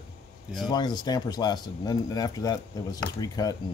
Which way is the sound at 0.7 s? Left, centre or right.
Centre.